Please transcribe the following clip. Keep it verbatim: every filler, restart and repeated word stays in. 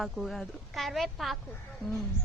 ఆకు కాదు. కరివేపాకు. ఉమ్.